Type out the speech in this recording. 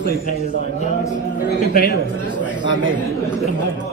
Painted on his. Who painted them? Not me. Come on.